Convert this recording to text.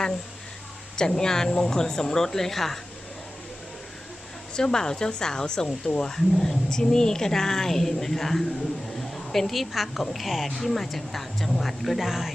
จัดงานมงคลสมรสเลยค่ะ เจ้าบ่าวเจ้าสาวส่งตัว ที่นี่ก็ได้นะคะ เป็นที่พักของแขกที่มาจากต่างจังหวัดก็ได้